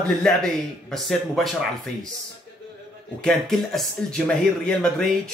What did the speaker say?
قبل اللعبة بثيت مباشر على الفيس، وكان كل أسئلة جماهير ريال مدريد.